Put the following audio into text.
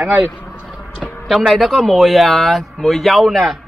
Bạn ơi, trong đây nó có mùi dâu nè.